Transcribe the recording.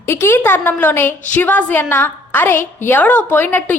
ఇక ఈ తరుణంలోనే శివాజీ అన్న అరే ఎవడో పోయినట్టు.